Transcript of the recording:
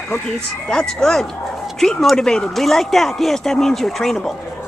Cookies. That's good. Treat motivated. We like that. Yes, that means you're trainable.